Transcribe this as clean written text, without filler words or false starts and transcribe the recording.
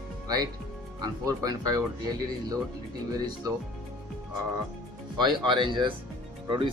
Right, and 4.5 volt. LED is low, little very slow. 5 oranges produce.